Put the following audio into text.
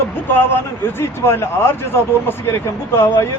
Bu davanın özü itibariyle ağır cezada olması gereken bu davayı